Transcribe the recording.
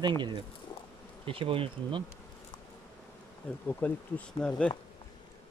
Geliyor. Keçi boynuzundan. Evet, okaliptus nerede?